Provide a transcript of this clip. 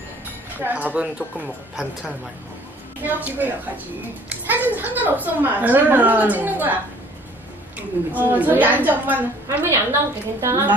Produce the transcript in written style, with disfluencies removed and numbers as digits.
밥은 조금 먹어. 반찬을 많이 먹어. 그냥 찍어야 가지. 사진 상관없어 엄마. 지금 먹는 거 찍는 거야. 저기 앉아 엄마는. 할머니 안 나올 때 괜찮아?